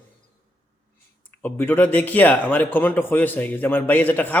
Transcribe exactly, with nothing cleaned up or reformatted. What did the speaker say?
ও ভিডিওটা দেখিয়া আমার কমেন্ট হয়েছে যে আমার ভাইয়ে যেটা।